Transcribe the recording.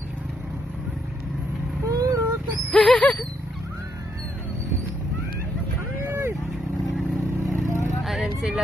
Ayan sila.